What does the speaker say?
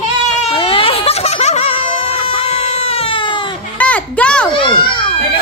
Go!